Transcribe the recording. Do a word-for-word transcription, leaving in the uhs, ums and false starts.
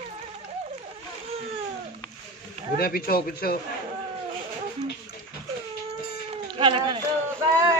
गुड़िया पीछे हो, पीछे हो। खा ले, खा ले।